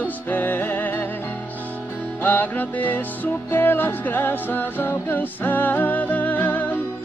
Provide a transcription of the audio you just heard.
Pés. Agradeço pelas graças alcançadas.